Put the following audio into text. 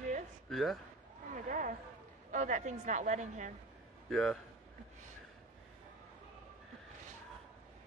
He is? Yeah. Oh my god. Oh, that thing's not letting him. Yeah.